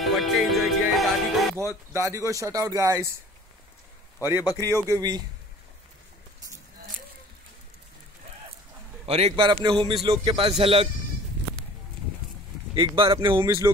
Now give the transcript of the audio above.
बट्टे एंजॉय किया है। दादी को भी बहुत, दादी को shut out guys, और ये बकरियों के भी। और एक बार अपने होमीज लोग के पास झलक, एक बार अपने होमीज लोग।